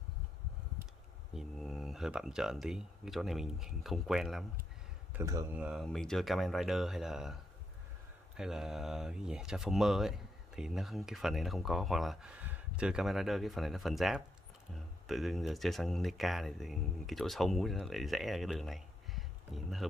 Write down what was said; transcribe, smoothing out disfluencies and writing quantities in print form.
Nhìn hơi bặm trợn tí, cái chỗ này mình không quen lắm. Thường thường mình chơi Kamen Rider hay là cái gì Transformer ấy thì nó cái phần này nó không có, hoặc là chơi Kamen Rider cái phần này nó phần giáp. Tự dưng giờ chơi sang NECA này thì cái chỗ sáu múi nó lại rẽ ở cái đường này, nhìn nó hơi.